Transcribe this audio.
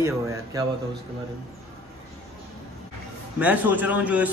है वो यार, क्या बताऊँ उसके बारे में। मैं सोच रहा हूँ जो इस।